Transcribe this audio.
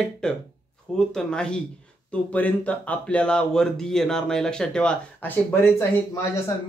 होत नाही तोपर्यंत आपल्याला वर्दी येणार नाही, लक्षात ठेवा. असे बरेच आहेत माझ्यासारखे.